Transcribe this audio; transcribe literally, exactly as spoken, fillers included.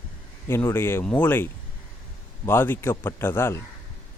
என்னுடைய மூளை பாதிக்கப்பட்டதால்.